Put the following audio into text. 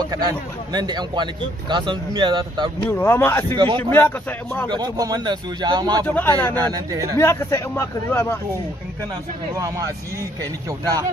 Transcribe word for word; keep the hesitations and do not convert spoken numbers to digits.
Kaɗan nan da 'yan kwanaki ka san duniya za ta taru. Ni ruwa ma asiri shi me aka sa in ma an Shugaban kwamandan soja ma jama'a na nan. Nan ta yana. Me aka sa in ma ka ruwa ma? To, in kana so ka ruwa ma asiri, kai ni kyauta.